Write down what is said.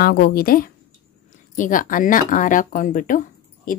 ಆಗೋಗಿದೆ. ಈಗ ಅನ್ನ ಆರಾಕೊಂಡ್ಬಿಟ್ಟು.